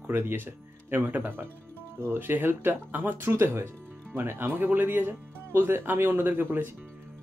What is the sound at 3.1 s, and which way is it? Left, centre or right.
Speech, right.